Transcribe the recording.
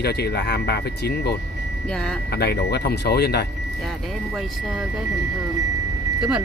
Cho chị là 23,9V. Dạ. Đầy đủ các thông số trên đây. Dạ, để em quay sơ cái thường thường. Cái mình.